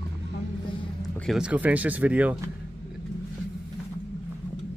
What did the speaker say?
Okay, let's go finish this video.